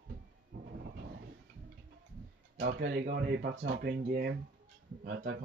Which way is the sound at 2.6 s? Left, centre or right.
Right.